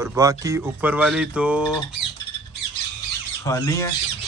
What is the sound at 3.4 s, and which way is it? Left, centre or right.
Speech, centre.